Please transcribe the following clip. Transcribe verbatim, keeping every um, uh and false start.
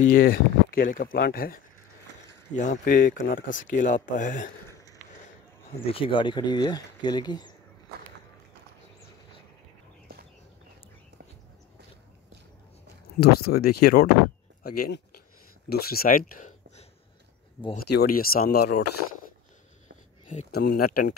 ये केले का प्लांट है, यहाँ पे कर्नाटका से केला आता है। देखिए गाड़ी खड़ी हुई है केले की। दोस्तों देखिए रोड अगेन दूसरी साइड, बहुत ही बढ़िया शानदार रोड, एकदम नेट एंड।